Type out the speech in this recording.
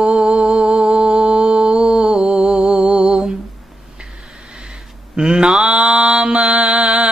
नाम।